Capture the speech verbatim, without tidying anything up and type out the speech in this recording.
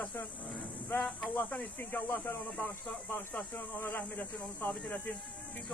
Və Allahdan istəyin ki, Allah Teala onu bağışla, bağışlasın, ona rəhm eləsin, onu sabit eləsin. Çünki